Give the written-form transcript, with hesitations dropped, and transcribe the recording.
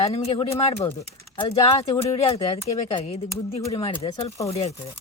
ನಿಮಗೆ ಹುಡಿ ಮಾಡ್ಬೋದು, ಅದು ಜಾಸ್ತಿ ಹುಡಿ ಹುಡಿ ಆಗ್ತದೆ. ಅದಕ್ಕೆ ಬೇಕಾಗಿ ಇದು ಗುದ್ದಿ ಹುಡಿ ಮಾಡಿದರೆ ಸ್ವಲ್ಪ ಹುಡಿ ಆಗ್ತದೆ.